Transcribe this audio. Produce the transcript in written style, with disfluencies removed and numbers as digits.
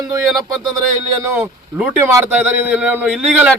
ಒಂದು ಏನಪ್ಪಾ ಅಂತಂದ್ರೆ ಇಲ್ಲಿ ಏನು ಲೂಟಿ ಮಾಡ್ತಾ ಇದ್ದಾರೆ. ಇದು ಇಲ್ಲಿಗಲ್.